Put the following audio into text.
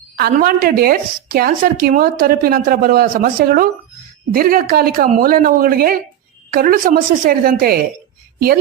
Unwanted hairs, cancer chemotherapy ನಂತರ ಬರುವ ಸಮಸ್ಯೆಗಳು, ದೀರ್ಘಕಾಲಿಕ ಮೂಳೆ ನೋವುಗಳಿಗೆ, ಕರುಳು ಸಮಸ್ಯೆ ಸೇರಿದಂತೆ.